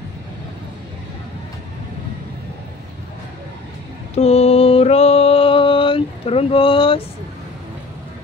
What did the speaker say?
Turun, turun, Bos.